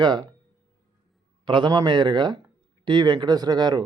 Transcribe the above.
ప్రథమ మేయర్గా టి వెంకటేశ్వర గారు.